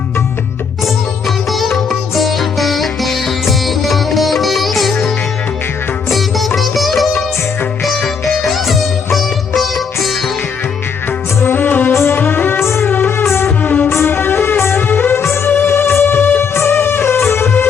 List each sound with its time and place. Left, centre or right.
1.5 s music: centre
6.1 s sitar: centre
8.4 s music: centre
9.6 s sitar: centre
11.3 s music: left
12.6 s music: left
12.9 s music: left
13.6 s music: left
13.8 s music: left
15.2 s music: left